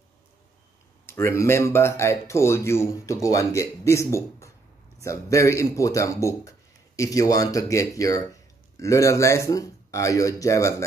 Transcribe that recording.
Remember, I told you to go and get this book. It's a very important book if you want to get your learner's license or your driver's license.